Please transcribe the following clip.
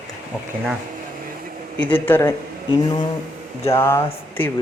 ಓಕೆನಾ? ಇದೇ ಥರ ಇನ್ನೂ ಜಾಸ್ತಿ.